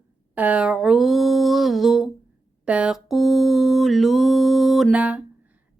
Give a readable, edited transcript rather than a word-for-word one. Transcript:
আউযু, তাকুলুনা।